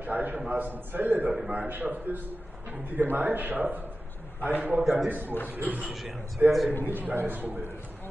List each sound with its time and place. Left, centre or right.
0.0 s a man's voice: right
5.9 s a man's voice: centre
6.7 s a man's voice: left
7.2 s a man's voice: right